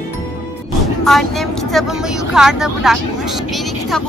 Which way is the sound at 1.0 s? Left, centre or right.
Centre.